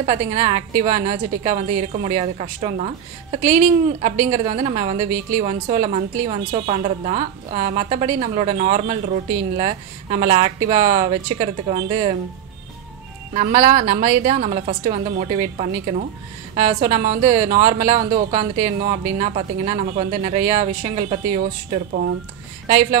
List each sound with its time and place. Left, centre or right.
0.0 s a woman's voice: right
13.3 s a woman's voice: right
22.7 s a woman's voice: right